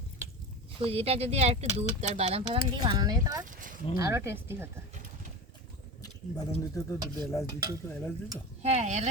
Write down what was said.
সুজিটা যদি আর একটু দুধ আর বাদাম ফাদাম দিয়ে বানানো যেত আরো টেস্টি হতো। বাদাম দিতে তো, এলাচ দিত তো, এলাচ দিত। হ্যাঁ।